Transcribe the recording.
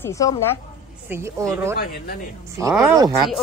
สีส้มนะ สีโอรส สีไม่ค่อยเห็นนะนี่ สีโอรส อ้าว หัก สี